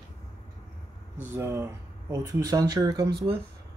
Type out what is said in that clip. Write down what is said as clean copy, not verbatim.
This is a O2 sensor it comes with.